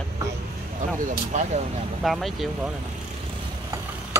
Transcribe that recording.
Bây giờ mình khóa cho nhà ba mấy triệu bộ này nè.